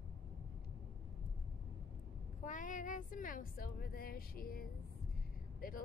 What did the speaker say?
Quiet as a mouse over there she is. Little